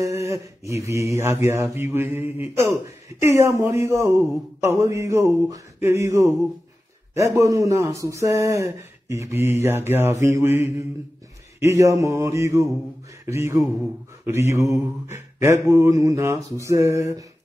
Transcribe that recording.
Ivbi agia vi we. Oh, iya mọ righo o, ọwẹ righo o, righo o. Ẹgbonu na sosẹ, igbi agia vi we. Iya mọ righo, righo, righo. Ẹgbonu na sosẹ,